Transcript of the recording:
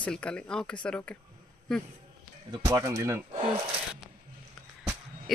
ಸಿಲ್ಕಲ್ಲಿ. Okay sir, okay. ಇದು cotton linen.